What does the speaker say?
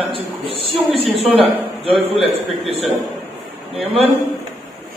An·ching kusi ong·e sengsona, joyful expectation. Unigimin,